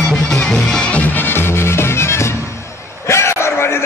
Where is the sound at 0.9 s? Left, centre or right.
Left.